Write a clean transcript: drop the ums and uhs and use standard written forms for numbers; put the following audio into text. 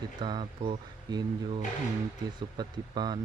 Veditabbo viññūhīti. Supaṭipanno.